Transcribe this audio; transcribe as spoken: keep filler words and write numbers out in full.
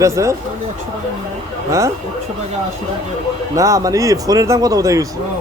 আছে? হ্যাঁ, একশো টাকা, আশি টাকা। না মানে ই ফোনের দাম কত কোথায় গেছে?